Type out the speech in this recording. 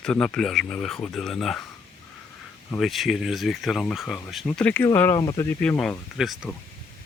То на пляж ми виходили на вечірню з Віктором Михайловичем. Ну, 3 кілограми тоді піймали, 300.